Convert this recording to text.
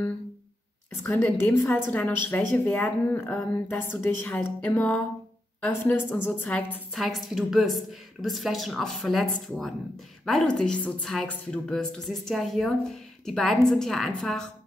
Es könnte in dem Fall zu deiner Schwäche werden, dass du dich halt immer öffnest und so zeigst, wie du bist. Du bist vielleicht schon oft verletzt worden, weil du dich so zeigst, wie du bist. Du siehst ja hier, die beiden sind ja einfach